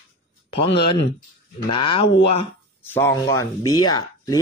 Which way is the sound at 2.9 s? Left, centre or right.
Centre.